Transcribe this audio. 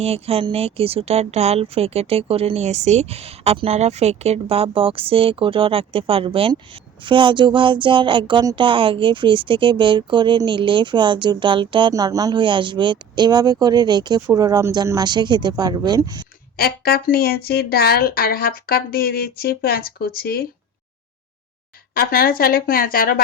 এখানে কিছুটা ডাল প্যাকেটে করে নিয়েছি, আপনারা প্যাকেট বা বক্সে করেও রাখতে পারবেন। পেঁয়াজু ভাজার 1 ঘন্টা আগে ফ্রিজ থেকে বের করে নিলে পেঁয়াজুর ডালটা নর্মাল হয়ে আসবে। এভাবে করে রেখে পুরো রমজান মাসে খেতে পারবেন। 1 কাপ নিয়েছি ডাল আর হাফ কাপ দিয়ে দিচ্ছি পেঁয়াজ কুচি। আপনারা চাইলে পেঁয়াজ আরও।